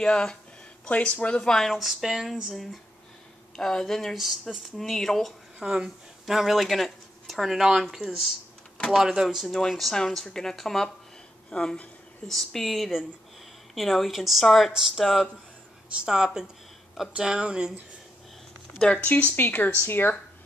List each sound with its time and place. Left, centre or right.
0.0 s speech: centre
1.4 s speech: centre
1.7 s speech: centre
2.5 s speech: centre
5.6 s speech: centre
6.2 s speech: centre
9.5 s speech: centre
12.3 s speech: centre
15.9 s speech: centre
18.9 s speech: left
19.3 s speech: left